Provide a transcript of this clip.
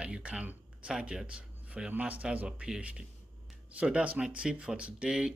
You can target for your master's or PhD. So that's my tip for today.